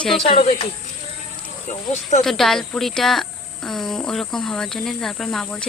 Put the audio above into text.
তো ডালপুরিটা ওইরকম হওয়ার জন্য তারপর মা বলছে।